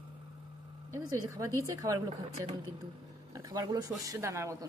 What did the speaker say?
দেখেছো, এই যে খাবার দিয়েছে, খাবারগুলো খাচ্ছে এখন কিন্তু। আর খাবারগুলো সর্ষে দানার মতন।